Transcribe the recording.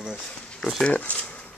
That's it.